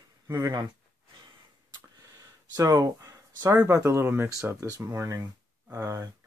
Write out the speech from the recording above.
Moving on. So, sorry about the little mix-up this morning.